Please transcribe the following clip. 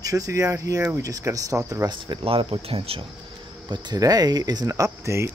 Electricity out here, we just got to start the rest of it. A lot of potential. But today is an update.